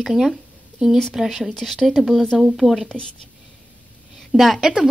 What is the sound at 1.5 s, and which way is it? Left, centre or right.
Speech, centre.